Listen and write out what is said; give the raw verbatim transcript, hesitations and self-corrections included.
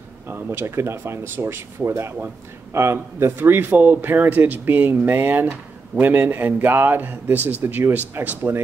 um, which I could not find the source for that one. Um, the threefold parentage being man, women, and God. This is the Jewish explanation.